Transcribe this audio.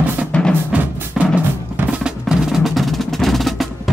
(no speech)